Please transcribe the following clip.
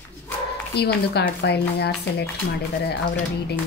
ಈ ಒಂದು ಕಾರ್ಡ್ ಪೈಲ್ನ ಯಾರು ಸೆಲೆಕ್ಟ್ ಮಾಡಿದ್ದಾರೆ ಅವರ ರೀಡಿಂಗ್.